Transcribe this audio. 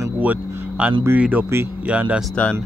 Goat and breed up it, yuh understand?